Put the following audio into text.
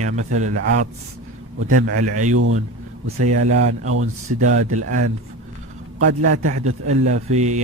مثل العطس ودمع العيون وسيلان أو انسداد الأنف. قد لا تحدث إلا في.